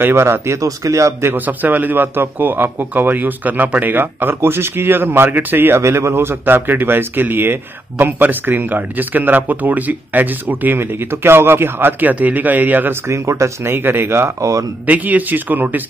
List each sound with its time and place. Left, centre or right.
0.0 s speech: right
1.3 s speech: right
5.8 s speech: right
13.0 s speech: right
13.7 s speech: right
14.9 s speech: right